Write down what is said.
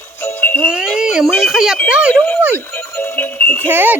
เฮ้ย มือขยับได้ด้วย โอเค